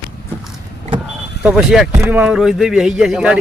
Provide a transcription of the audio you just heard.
તો પછી એકચ્યુઅલીમાં રોહિતભાઈ બેસી ગયા છે ગાડી.